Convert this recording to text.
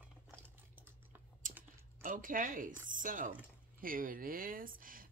Okay, so here it is.